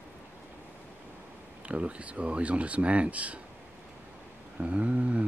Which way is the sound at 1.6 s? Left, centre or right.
Right.